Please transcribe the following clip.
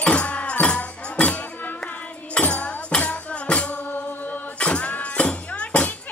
હાથ, મારી રક્ષા કરો.